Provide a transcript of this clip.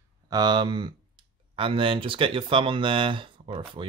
And then just get your thumb on there, or